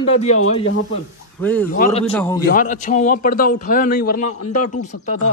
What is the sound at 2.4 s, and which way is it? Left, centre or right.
A man's voice, left.